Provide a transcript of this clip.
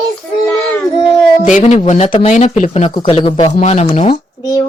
దేవుని ఉన్నతమైన పిలుపునకు కలుగు బహుమానమును.